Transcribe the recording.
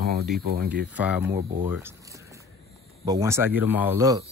Home Depot and get 5 more boards. But once I get them all up,